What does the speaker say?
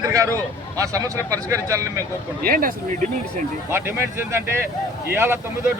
గారు మా సమస్యలు పరిష్కరించాలని మేము కోరుకుంటున్నాం. ఏంటి అసలు మీ డిమాండ్స్ ఏంటి? మా డిమాండ్స్ ఏంటంటే ఇవాళ 9వ.